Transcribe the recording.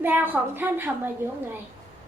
แมวของท่านธรรมยกไง